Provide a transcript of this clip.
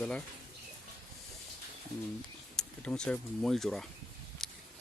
জেলার এটা হচ্ছে মইজোড়া।